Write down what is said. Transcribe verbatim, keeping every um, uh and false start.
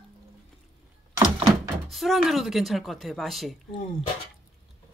술안주로도 괜찮을 것 같아, 맛이. 응.